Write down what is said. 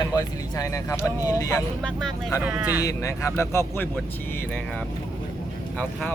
บอยสิริชัยนะครับ วันนี้เลี้ยง ขอบคุณมากๆเลยค่ะ ขนมจีนนะครับ แล้วก็กล้วยบวชชีนะครับ เอาข้าว